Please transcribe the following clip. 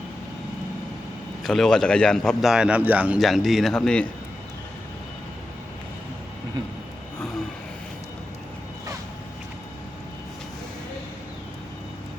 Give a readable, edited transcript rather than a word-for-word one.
เขาเรียกว่าจักรยานพับได้นะครับ อย่างดีนะครับนี่